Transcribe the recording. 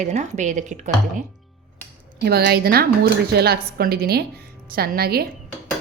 ಇದನ್ನು ಬೇಯೋದಕ್ಕೆ ಇಟ್ಕೊತೀನಿ. ಇವಾಗ ಇದನ್ನು 3 ವಿಷಲ್ ಹಾಕ್ಸ್ಕೊಂಡಿದ್ದೀನಿ ಚೆನ್ನಾಗಿ.